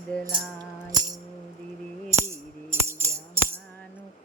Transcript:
બદલાયો, ધીરે ધીરે જમાનો.